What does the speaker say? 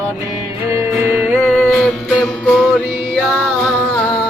প্রেম করিয়া।